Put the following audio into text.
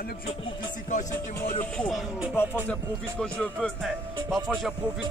Je prouve ici quand c'était moi le pro. Parfois j'improvise quand je veux, parfois j'improvise.